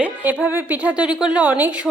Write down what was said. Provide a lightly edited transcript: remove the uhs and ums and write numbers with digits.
এভাবে পিঠা তৈরি করলে অনেক।